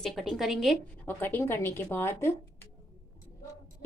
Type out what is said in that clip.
इसे कटिंग करेंगे और कटिंग करने के बाद।